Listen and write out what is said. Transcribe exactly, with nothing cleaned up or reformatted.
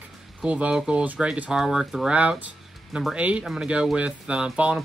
Cool vocals, great guitar work throughout. Number eight, I'm gonna go with um, Falling.